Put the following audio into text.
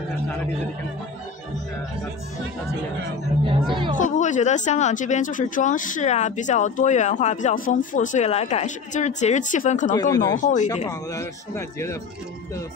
Personalities that you can find. I think that's really nice. 会不会觉得香港这边就是装饰啊比较多元化、比较丰富，所以来感受就是节日气氛可能更浓厚一点？香港的圣诞节的。